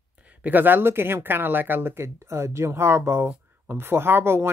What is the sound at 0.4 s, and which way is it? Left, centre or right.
Speech, right.